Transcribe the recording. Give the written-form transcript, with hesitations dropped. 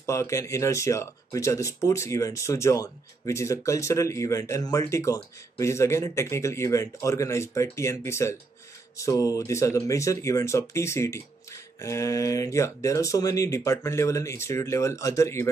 Spark and Inertia, which are the sports events, Sujon, which is a cultural event, and Multicon, which is again a technical event organized by TNP Cell. So these are the major events of TCET. And yeah, there are so many department level and institute level other events.